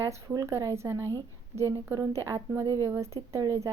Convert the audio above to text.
Gas फुल करायचा नाही, जेणेकरून ते आतमध्ये व्यवस्थित तळले जाईल.